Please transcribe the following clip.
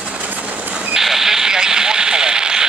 58.4.